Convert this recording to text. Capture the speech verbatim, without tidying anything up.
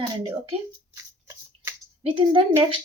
Okay, within the next.